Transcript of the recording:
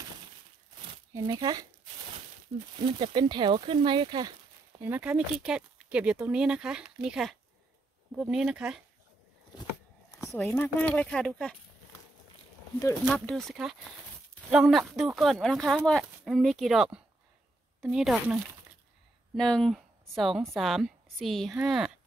เห็นไหมคะ มันจะเป็นแถวขึ้นไหมค่ะ เห็นไหมคะเมื่อกี้แค่เก็บอยู่ตรงนี้นะคะ นี่ค่ะ รูปนี้นะคะ สวยมากๆเลยค่ะ ดูค่ะ ดูนับดูสิคะ ลองนับดูก่อนนะคะ ว่ามันมีกี่ดอก ตัวนี้ดอกหนึ่ง หนึ่ง สอง สาม สี่ ห้า